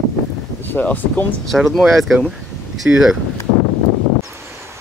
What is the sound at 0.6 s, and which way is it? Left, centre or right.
Speech, left.